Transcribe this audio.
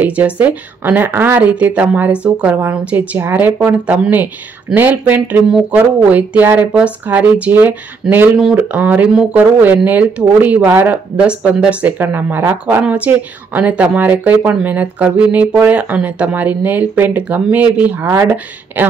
થઈ જશે. અને આ રીતે તમારે શું કરવાનું છે, જ્યારે પણ તમને nail paint remove કરવું હોય ત્યારે બસ ખાલી જે નેલનું રિમૂવ કરવું હોય નેલ થોડી વાર 10-15 સેકન્ડમાં રાખવાનો છે અને તમારે કંઈ પણ મહેનત કરવી નહીં પડે અને તમારી નેલ પેન્ટ ગમે એવી હાર્ડ.